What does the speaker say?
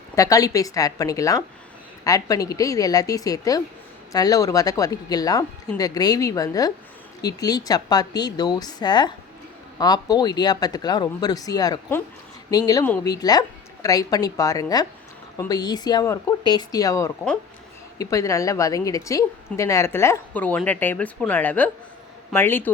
தக்காளி paste add பண்ணிக்கலாம். Add பண்ணிக்கிட்டு இது எல்லாத்தையும் சேர்த்து நல்ல ஒரு வதக்கு வதக்கிக்கலாம். இந்த கிரேவி வந்து இட்லி, சப்பாத்தி, தோசை, ஆப்பம், இடியாப்பத்துக்கெலாம் ரொம்ப ருசியாக இருக்கும். நீங்களும் உங்கள் வீட்டில் ட்ரை பண்ணி பாருங்கள். ரொம்ப ஈஸியாகவும் இருக்கும், டேஸ்டியாகவும் இருக்கும். இப்போ இது நல்லா வதங்கிடுச்சு. இந்த நேரத்தில் ஒரு 1.5 டேபிள் ஸ்பூன் அளவு மல்லித்தூள்.